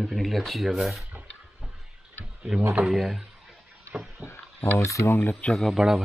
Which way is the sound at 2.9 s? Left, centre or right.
Centre.